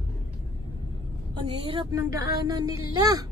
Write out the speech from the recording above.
Ang hirap ng daanan nila.